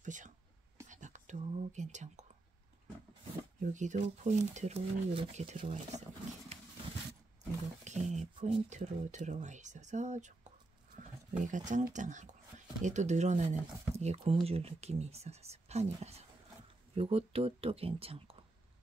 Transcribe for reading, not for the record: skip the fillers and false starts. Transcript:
그죠? 바닥도 괜찮고 여기도 포인트로 이렇게 들어와 있어. 이렇게 포인트로 들어와 있어서 좋고 여기가 짱짱하고 얘 또 늘어나는 이게 고무줄 느낌이 있어서 스판이라서 요것도 또 괜찮고.